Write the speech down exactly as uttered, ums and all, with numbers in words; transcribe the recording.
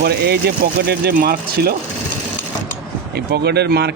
এই যে পকেটের যে মার্ক ছিল, এই পকেটের মার্ক।